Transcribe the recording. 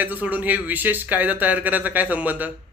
सोडून हे विशेष कायदा तयार करायचा काय संबंध?